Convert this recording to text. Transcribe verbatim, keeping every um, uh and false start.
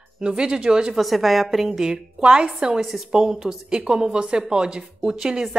No vídeo de hoje você vai aprender quais são esses pontos e como você pode utilizar.